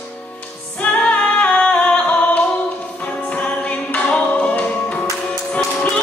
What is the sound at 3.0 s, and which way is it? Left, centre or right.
Music, left.